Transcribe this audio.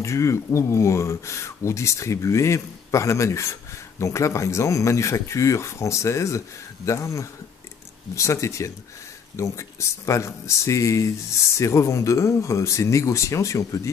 Ou distribués par la Manuf. Donc là, par exemple, manufacture française d'armes de Saint-Étienne. Donc ces revendeurs, ces négociants, si on peut dire,